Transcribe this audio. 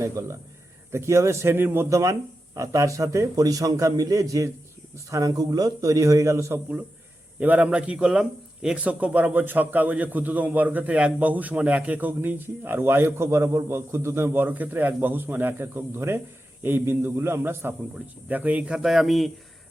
করলাম। তা কী হবে? শ্রেণীর মধ্যমান আর তার সাথে পরিসংখ্যা মিলে যে স্থানাঙ্কগুলো তৈরি হয়ে গেল সবগুলো। এবার আমরা কি করলাম? এক্স অক্ষ বরাবর ছক কাগজে ক্ষুদ্রতম বর্গক্ষেত্রে এক বাহু সমান এক একক নিয়েছি, আর ওয়াই অক্ষ বরাবর ক্ষুদ্রতম বর্গক্ষেত্রে এক বাহু সমান এক একক ধরে এই বিন্দুগুলো আমরা স্থাপন করেছি। দেখো, এই খাতায় আমি